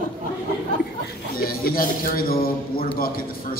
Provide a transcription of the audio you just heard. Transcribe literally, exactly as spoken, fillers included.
Yeah, he had to carry the water bucket the first.